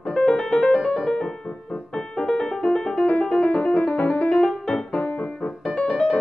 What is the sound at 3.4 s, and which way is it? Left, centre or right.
Music, left.